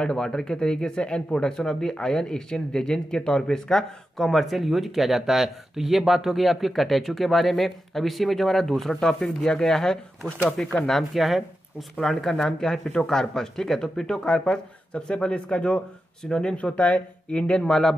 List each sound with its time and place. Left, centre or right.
0.0 s speech: centre
11.1 s speech: centre
12.0 s speech: centre
16.6 s speech: left; by 17.9 s centre